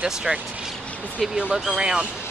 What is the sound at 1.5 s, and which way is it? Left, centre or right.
Speech, centre.